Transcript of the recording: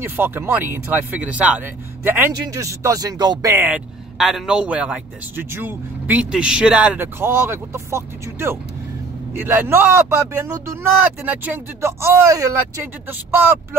Your fucking money until I figure this out. The engine just doesn't go bad out of nowhere like this. Did you beat the shit out of the car? Like, what the fuck did you do? He's like, no, papi, I don't do nothing. I changed the oil. I changed the spark plug.